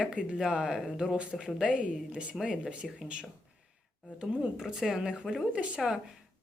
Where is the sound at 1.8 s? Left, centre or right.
Right.